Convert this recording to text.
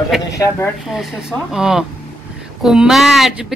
Já deixei aberto pra você só. Ó. Comadre.